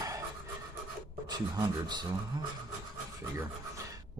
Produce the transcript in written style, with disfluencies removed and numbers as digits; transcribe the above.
200, so I figure.